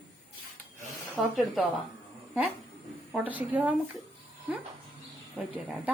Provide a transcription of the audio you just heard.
തോർത്തെടുത്തോവാ. ഓട്ടോറിക്ഷയ്ക്ക് പോവാം നമുക്ക്. പോയിട്ട് വരാം കേട്ടാ.